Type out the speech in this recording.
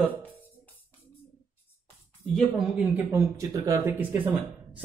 ये प्रमुख, इनके प्रमुख चित्रकार थे। किसके समय?